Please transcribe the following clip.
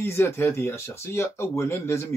مميزات هذه الشخصية: أولا لازم.